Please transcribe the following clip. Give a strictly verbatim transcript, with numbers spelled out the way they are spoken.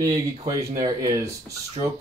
Big equation there is stroke.